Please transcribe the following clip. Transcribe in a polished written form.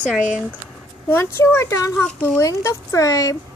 Sorry. Once you are done hot gluing the frame,